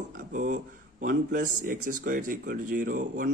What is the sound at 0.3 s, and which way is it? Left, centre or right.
Speech, right.